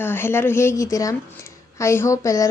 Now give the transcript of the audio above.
ಎಲ್ಲರೂ ಹೇಗಿದ್ದೀರಾ? I hope ಎಲ್ಲರೂ.